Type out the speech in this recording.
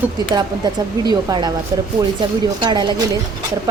फुगती तर आपण त्याचा व्हिडिओ काढावा. तर पोळीचा व्हिडिओ काढायला गेले तर.